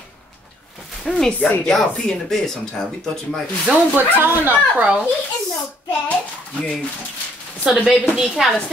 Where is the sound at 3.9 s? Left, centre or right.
Right.